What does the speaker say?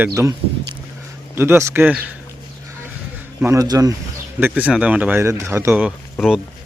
একদম। যদিও আজকে মানুষজন দেখতেছি না তেমন একটা বাইরে, হয়তো রোদ।